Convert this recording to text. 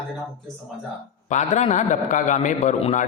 આજના મુખ્ય સમાચાર. પાદરાના ડબકા ગામે ભર ઉનાળે.